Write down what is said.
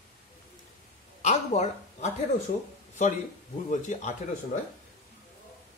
আকবর 1800, sorry ভুল বলছি, 1800 নয়,